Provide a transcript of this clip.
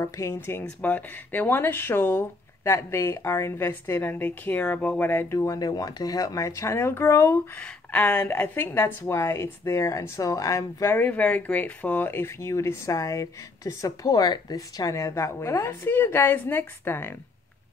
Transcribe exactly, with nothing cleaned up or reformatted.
Paintings, but they want to show that they are invested and they care about what I do and they want to help my channel grow. And I think that's why it's there. And so I'm very, very grateful if you decide to support this channel that way. Well, I'll see you guys next time.